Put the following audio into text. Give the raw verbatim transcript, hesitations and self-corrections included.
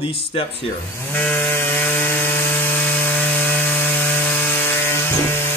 These steps here.